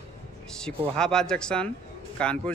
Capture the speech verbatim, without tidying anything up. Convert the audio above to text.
Shikohabad junction, Kanpur.